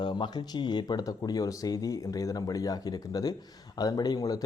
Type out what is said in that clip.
மகிழ்ச்சியை ஏற்படுத்தக்கூடிய ஒரு செய்தி இன்றைய தினம் வெளியாகி இருக்கின்றது. அதன்படி உங்களுக்கு